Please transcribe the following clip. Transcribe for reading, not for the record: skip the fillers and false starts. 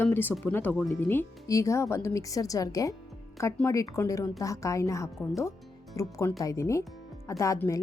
ಕೊತ್ತಂಬರಿ ಸೊಪ್ಪನ್ನ ತೊಗೊಂಡಿದ್ದೀನಿ. ಈಗ ಒಂದು ಮಿಕ್ಸರ್ ಜಾರ್ಗೆ ಕಟ್ ಮಾಡಿ ಇಟ್ಕೊಂಡಿರುವಂತಹ ಕಾಯಿನ ಹಾಕ್ಕೊಂಡು ರುಬ್ಕೊಳ್ತಾ ಇದ್ದೀನಿ. ಅದಾದಮೇಲೆ.